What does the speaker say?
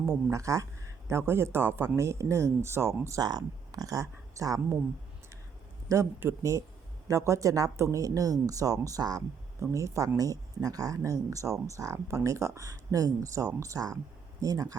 มุมนะคะ เราก็จะต่อฝั่งนี้1 2 3นะคะ3มุม เริ่มจุดนี้เราก็จะนับตรงนี้1 2 3ตรงนี้ฝั่งนี้นะคะ1 2 3ฝั่งนี้ก็1 2 3นี่นะคะ